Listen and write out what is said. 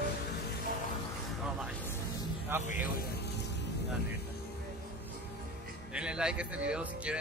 No manches, está feo, ya, la neta. Denle like a este video si quieren.